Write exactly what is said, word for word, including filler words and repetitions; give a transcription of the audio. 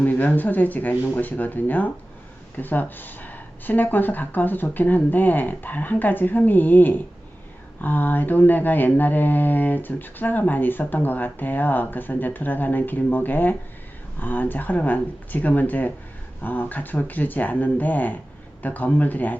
면 소재지가 있는 곳이거든요. 그래서 시내권에서 가까워서 좋긴 한데 단 한 가지 흠이, 아, 이 동네가 옛날에 좀 축사가 많이 있었던 것 같아요. 그래서 이제 들어가는 길목에, 아, 이제 허름한, 지금은 이제, 어, 가축을 기르지 않는데 또 건물들이